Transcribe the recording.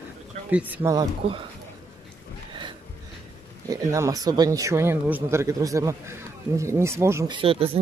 Пить молоко. И нам особо ничего не нужно, дорогие друзья. Мы не сможем все это за